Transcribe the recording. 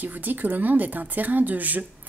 Qui vous dit que le monde est un terrain de jeu.